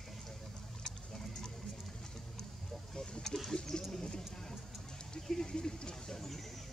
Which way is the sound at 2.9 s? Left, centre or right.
Left.